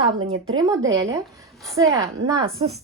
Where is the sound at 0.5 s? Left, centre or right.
Centre.